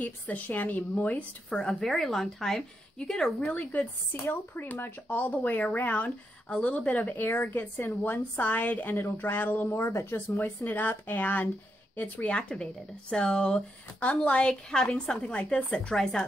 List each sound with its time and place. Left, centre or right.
0.3 s a woman's voice: left
1.6 s a woman's voice: centre
4.1 s a woman's voice: left
8.9 s a woman's voice: left
9.7 s speech: left; by 15.2 s centre
15.2 s speech: centre
15.9 s a woman's voice: centre